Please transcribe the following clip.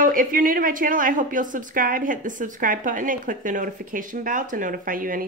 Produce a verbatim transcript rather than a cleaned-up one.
If you're new to my channel, I hope you'll subscribe, hit the subscribe button, and click the notification bell to notify you any